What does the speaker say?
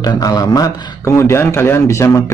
Dan alamat. Kemudian kalian bisa mengklik.